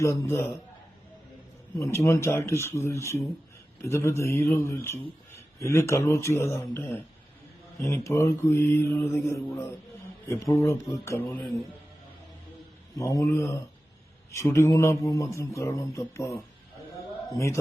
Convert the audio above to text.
అంతా మంచి మంచి ఆర్టిస్టులు తెలుసు, పెద్ద పెద్ద హీరోలు తెలుసు, వెళ్ళి కలవచ్చు కదా అంటే, నేను ఇప్పటివరకు ఏ హీరోల దగ్గర కూడా ఎప్పుడు కూడా పోయి కలవలేను. మామూలుగా షూటింగ్ ఉన్నప్పుడు మాత్రం కలవడం తప్ప మిగతా.